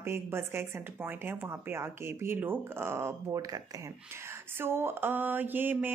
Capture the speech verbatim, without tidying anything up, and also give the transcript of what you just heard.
पे एक बस का एक सेंटर पॉइंट है, वहाँ पे आके भी लोग बोर्ड करते हैं। सो, ये मैं।